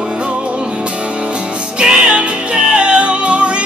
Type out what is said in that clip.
On. Scared to death, no.